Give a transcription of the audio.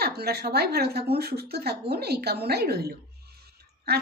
আপনারা সবাই ভালো থাকুন, সুস্থ থাকুন, এই কামনাই রইল।